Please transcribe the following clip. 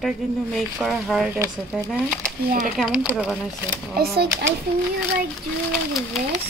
এটা কিন্তু মেক করা হার্ড আছে, তাই না? Yeah. এটা কেমন করে বানাইছে? It's like I think you like do like this.